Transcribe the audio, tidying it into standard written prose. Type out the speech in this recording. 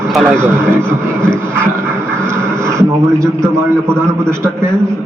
নবনিযুক্ত মাননীয় প্রধান উপদেষ্টাকে।